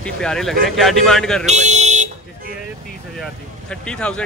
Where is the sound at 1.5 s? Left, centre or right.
Right.